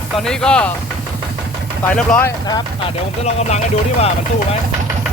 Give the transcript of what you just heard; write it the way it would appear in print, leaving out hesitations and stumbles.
ตอนนี้ก็ ใส่เรียบร้อยนะครับเดี๋ยวผมจะลองกำลังให้ดูที่ว่ามันสู้ไหม